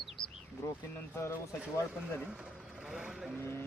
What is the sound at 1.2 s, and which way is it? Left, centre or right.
Speech, left.